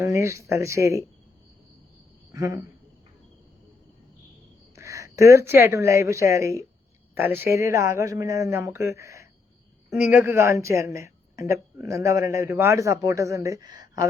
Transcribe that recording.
അനീഷ് തലശ്ശേരി. തീർച്ചയായിട്ടും live share ചെയ്യും. തലശ്ശേരിയുടെ ആഘോഷം പിന്നെ നമുക്ക് നിങ്ങൾക്ക് കാണിച്ചു തരണ്ടേ? എന്റെ എന്താ പറയണ്ടേ, ഒരുപാട് സപ്പോർട്ടേഴ്സ് ഉണ്ട്.